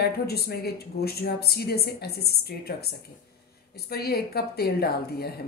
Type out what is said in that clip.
हो जिसमें कि गोश्त जो है आप सीधे से ऐसे स्ट्रेट रख सकें। इस पर ये 1 कप तेल डाल दिया है।